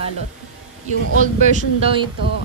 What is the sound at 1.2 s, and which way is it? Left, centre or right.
Speech, right.